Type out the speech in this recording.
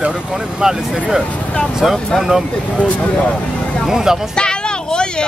Reconnu même à l'extérieur. C'est un bon homme. Donc, nous avons.